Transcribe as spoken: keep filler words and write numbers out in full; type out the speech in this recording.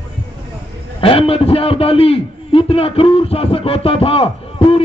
अहमद शाह अब्दाली इतना क्रूर शासक होता था, पूरी।